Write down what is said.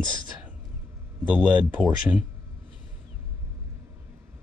The lead portion.